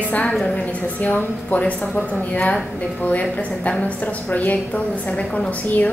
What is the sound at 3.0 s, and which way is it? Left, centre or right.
A woman's voice, left.